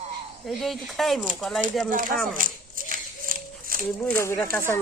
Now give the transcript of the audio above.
এইটাই তো খাইবো, কলা এইটা আমি খামো। এই বুড়া বুড়া কাঁচা।